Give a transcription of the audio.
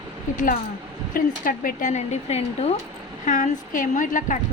ఇట్లా prince cut పెట్టానండి front. హ్యాండ్స్కి ఏమో ఇట్లా కట్.